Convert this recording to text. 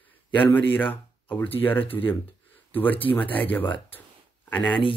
Yaalma dhiiraa bultii ijaarrachuu deemtu dubartii mataa jabaattu anaanii.